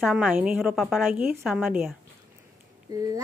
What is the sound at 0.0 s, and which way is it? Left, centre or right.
Speech, centre.